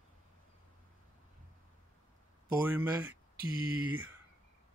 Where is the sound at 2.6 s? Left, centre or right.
Centre.